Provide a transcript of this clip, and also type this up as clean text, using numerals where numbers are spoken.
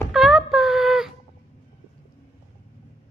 Apa?